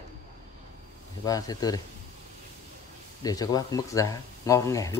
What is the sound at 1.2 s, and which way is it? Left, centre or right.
Speech, centre.